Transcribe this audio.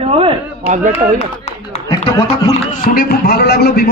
একটা কথা শুনে খুব ভালো লাগলো।